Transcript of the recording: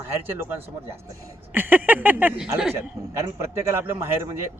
माहेरच्या लोकांसमोर जास्त करायचं. आलं लक्षात? कारण प्रत्येकाला आपलं माहेर म्हणजे.